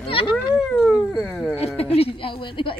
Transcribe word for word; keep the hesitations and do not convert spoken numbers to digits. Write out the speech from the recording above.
Agua arriba.